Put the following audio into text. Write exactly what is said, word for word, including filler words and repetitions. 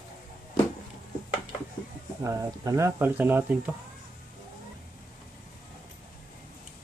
At tala, palitan natin to.